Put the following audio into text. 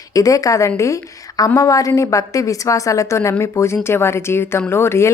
ఇదే కాదండి, అమ్మవారిని భక్తి విశ్వాసాలతో నమ్మి పూజించే వారి జీవితంలో రియల్.